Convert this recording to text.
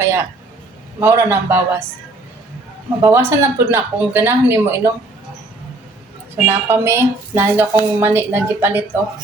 Kaya maura na ang bawas. Mabawasan na pud na kung ganahan nimo inom. So napa mi, naa akong mani na gipalit oh.